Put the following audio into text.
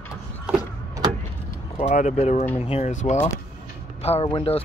Quite a bit of room in here as well. Power windows,